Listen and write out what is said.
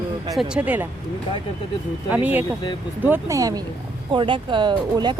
स्वच्छतेला. तुम्ही काय करता ते धुता? आम्ही एक धुत नाही, आम्ही कोरड्या ओल्या.